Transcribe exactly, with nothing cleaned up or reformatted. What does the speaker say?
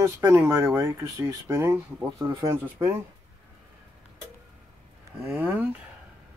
It's spinning, by the way. You can see spinning. Both of the fans are spinning. And.